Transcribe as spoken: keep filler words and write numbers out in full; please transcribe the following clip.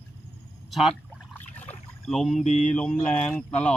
ชัด ลมดีลมแรงตลอด